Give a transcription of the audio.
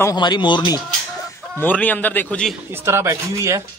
हमारी मोरनी, मोरनी अंदर देखो जी इस तरह बैठी हुई है।